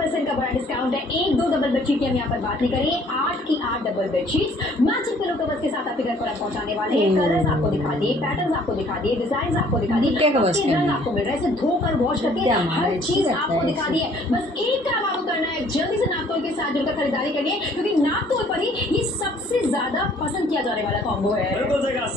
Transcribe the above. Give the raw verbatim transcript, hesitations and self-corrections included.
Percent का बड़ा discount है। एक दो डबल बेडशीट की हम यहाँ पर बात नहीं करेंगे, आठ की आठ double bedsheet matching pillow covers के साथ आपके घर पर हम पहुंचाने वाले हैं। कलर्स आपको दिखा दिए, पैटर्न्स आपको दिखा दिए, डिजाइन आपको दिखा दिए, क्या कवर्स रंग आपको मिल रहा है, इसे धोकर वॉश करके हर चीज आपको दिखा दी है। बस एक काम आपको करना है, जल्दी से नापतोल के साथ जुड़कर खरीदारी करनी है, क्योंकि नापतोल पर ही ये सबसे ज्यादा पसंद किया जाने वाला कॉम्बो है। बिल्कुल सही कहा।